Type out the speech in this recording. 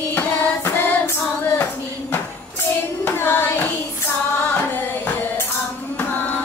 විලස මවමින් පෙන්වයි සාලය අම්මා.